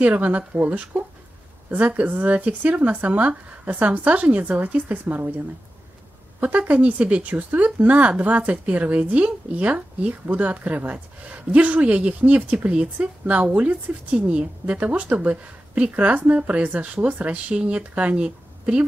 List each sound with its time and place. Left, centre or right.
0.0 s a woman's voice: right
6.4 s a woman's voice: right